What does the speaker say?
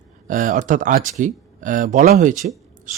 অর্থাৎ আজকেই বলা হয়েছে।